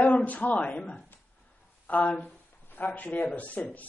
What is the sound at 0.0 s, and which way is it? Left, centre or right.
A man's voice, left.